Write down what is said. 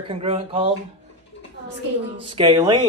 Congruent called? Scalene. Scalene.